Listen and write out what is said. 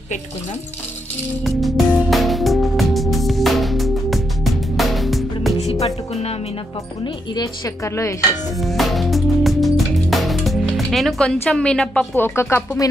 పెట్టుకుందాం. ఇప్పుడు మిక్సీ పట్టుకున్న మినపప్పుని ఇదే చక్కెరలో వేసేస్తున్నాను. నేను కొంచెం మినపప్పు, ఒక కప్పు.